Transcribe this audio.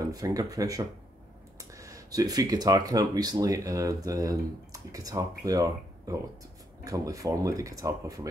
And finger pressure. So at Freak Guitar Camp recently, and guitar player, well, currently formerly the guitar player from